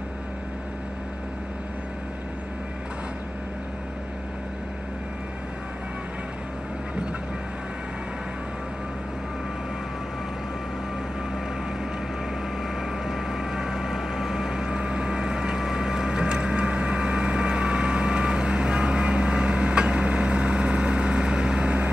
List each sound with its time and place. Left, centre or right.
12.6 s vehicle: centre